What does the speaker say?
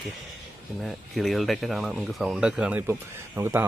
പിന്നെ കിളികളുടെയൊക്കെ കാണാം, നമുക്ക് സൗണ്ടൊക്കെ കാണാം. ഇപ്പം നമുക്ക്.